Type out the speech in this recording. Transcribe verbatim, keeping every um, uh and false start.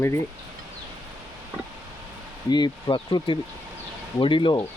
ఇది ఈ ప్రకృతి ఒడిలో.